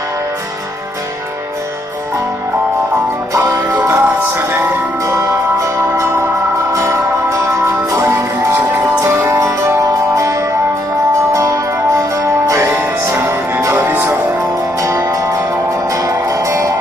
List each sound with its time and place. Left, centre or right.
3.7 s music: right
5.0 s music: right
13.8 s music: right
15.0 s music: right